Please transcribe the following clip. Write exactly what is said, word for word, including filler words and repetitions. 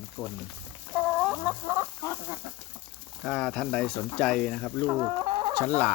กล ถ้าท่านใดสนใจนะครับ ลูกชั้นหลา